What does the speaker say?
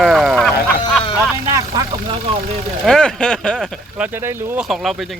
เราไม่น่าควักของเราก่อนเลยเนี่ย เราจะได้รู้ว่าของเราเป็นยัง